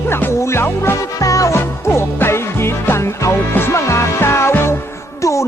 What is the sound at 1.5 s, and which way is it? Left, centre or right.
Music, left.